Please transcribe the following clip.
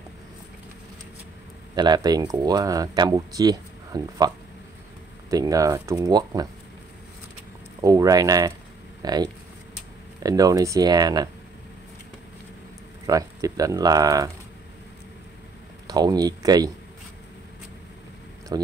Đây là tiền của Campuchia, hình Phật. Tiền Trung Quốc nè, Ukraine, đấy, Indonesia nè. Rồi tiếp đến là Thổ Nhĩ Kỳ.